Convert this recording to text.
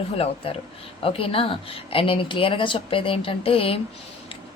అర్హులవుతారు. ఓకేనా? అండ్ నేను క్లియర్గా చెప్పేది ఏంటంటే,